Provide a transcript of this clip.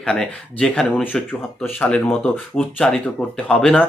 যেখানে 1974 সালের মতো উচ্চারিত করতে হবে না।